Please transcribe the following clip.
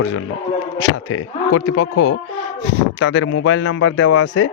জন্য। সাথে কর্তৃপক্ষ তাদের মোবাইল নাম্বার দেওয়া আছে।